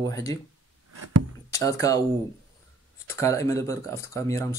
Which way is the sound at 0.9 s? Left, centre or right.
Right.